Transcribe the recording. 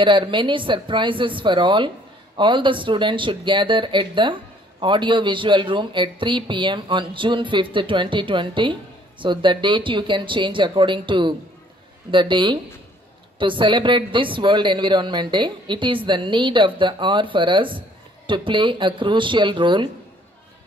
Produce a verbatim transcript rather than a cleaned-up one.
There are many surprises for all. All the students should gather at the audio visual room at three p m on June fifth, twenty twenty. So the date you can change according to the day. To celebrate this World Environment Day, it is the need of the hour for us to play a crucial role.